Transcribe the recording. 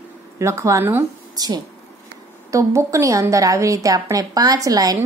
લખવાનું છે. તો બુકની અંદર આવી રીતે આપણે પાંચ લાઈન.